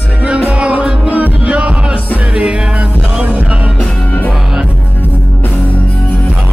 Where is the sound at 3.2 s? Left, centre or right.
Right.